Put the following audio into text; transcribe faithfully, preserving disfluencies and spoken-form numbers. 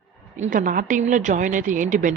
ఇంకా నా టీంలో జాయిన్ అయితే ఏంటి బెనిఫిట్?